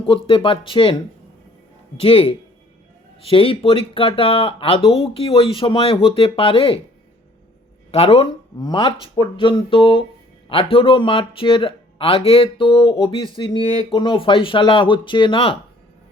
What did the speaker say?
করতে পারছেন যে সেই পরীক্ষাটা আদৌ কি ওই সময় হতে পারে? কারণ মার্চ পর্যন্ত, 18 মার্চের আগে তো ওবিসি নিয়ে কোনো ফয়সালা হচ্ছে না।